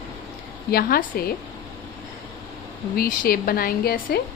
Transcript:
यहाँ से V shape बनाएंगे ऐसे।